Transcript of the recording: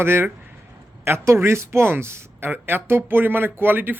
আমাদের এত রেসপন্স আর এত পরিমাণে কোয়ালিটি।